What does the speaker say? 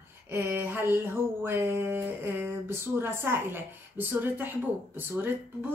هل هو بصورة سائلة، بصورة حبوب، بصورة.